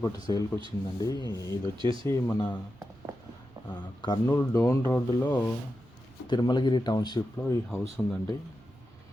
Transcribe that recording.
ఒకటి సేల్కి వచ్చిందండి. ఇది వచ్చేసి మన కర్నూలు డోన్ రోడ్డులో తిరుమలగిరి టౌన్షిప్లో ఈ హౌస్ ఉందండి.